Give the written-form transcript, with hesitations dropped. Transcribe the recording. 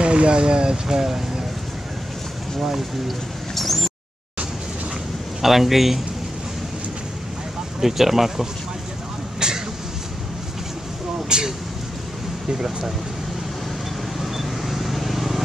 Yeah, yeah, yeah. Why? Arangki. Ducak mako. Di belakang.